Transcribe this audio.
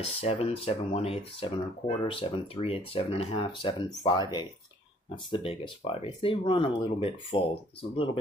7, 7 1/8, 7 1/4, 7 3/8, 7 1/2, 7 5/8. That's the biggest 5/8. They run a little bit full. It's a little bit.